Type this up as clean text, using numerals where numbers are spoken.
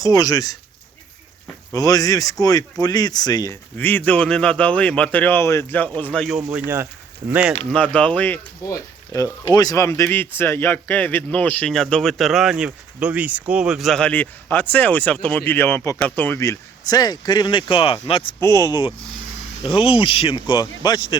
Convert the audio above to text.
Нахожусь в Лозівській поліції. Відео не надали, матеріали для ознайомлення не надали. Ось вам дивіться, яке відношення до ветеранів, до військових взагалі. А це ось автомобіль, я вам покажу автомобіль. Це керівника Нацполу Глущенко. Бачите,